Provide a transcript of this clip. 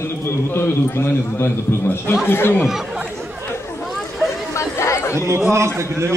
Вони були готові до виконання завдань за призначенням. Однокласник.